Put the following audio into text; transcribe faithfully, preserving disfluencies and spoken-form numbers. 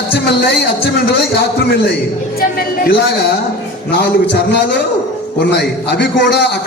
అచ్చమిల్లై అచ్చమిల్లై యాత్రమిల్లై, ఇలాగా నాలుగు చరణాలు ఉన్నాయి. అవి కూడా.